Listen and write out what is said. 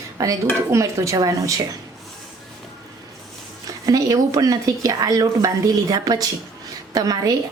અને દૂધ ઉમેરતું જવાનું છે. અને એવું પણ નથી કે આ લોટ બાંધી લીધા પછી તમારે